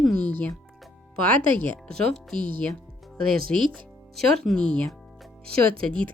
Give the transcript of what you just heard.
Падає, жовтіє, лежить, чорніє. Що це, дітки?